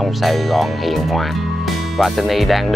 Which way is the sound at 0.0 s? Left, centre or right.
Centre.